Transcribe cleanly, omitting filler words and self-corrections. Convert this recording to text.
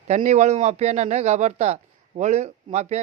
त्यांनी वाळू माफियांना न घाबरता वाळू माफिया.